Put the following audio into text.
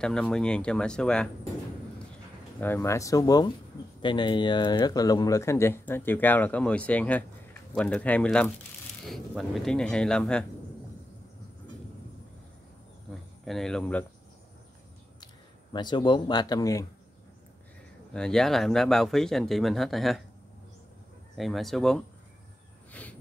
150.000 cho mã số 3. Rồi mã số 4, cây này rất là lùng lực anh chị. Đó, chiều cao là có 10 cm ha, hoành được 25, hoành vị trí này 25 ha. Cây này lùng lực. Mã số 4 300.000. Giá là em đã bao phí cho anh chị mình hết rồi ha. Đây mã số 4.